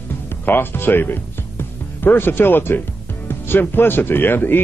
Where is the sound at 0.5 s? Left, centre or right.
Left.